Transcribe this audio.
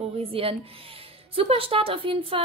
Terrorisieren. Super Start auf jeden Fall.